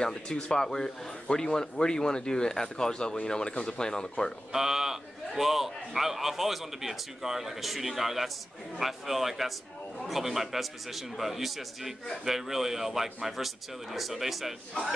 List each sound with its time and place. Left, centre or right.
0.0 s speech: left
4.5 s a man's voice: centre